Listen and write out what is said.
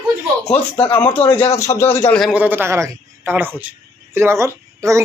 খুঁজবো। খোঁজ, দেখ, আমার তো অনেক জায়গা, সব জায়গা তুই জানিস আমি কোথাও কোথাও টাকা রাখি। টাকাটা খোঁজ, খুঁজে বার কর। তখন।